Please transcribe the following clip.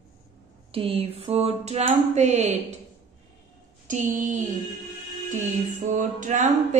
T for trumpet. T, T for trumpet.